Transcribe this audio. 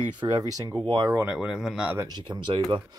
Through every single wire on it when that eventually comes over.